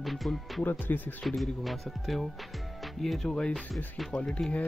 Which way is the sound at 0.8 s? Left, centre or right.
Left.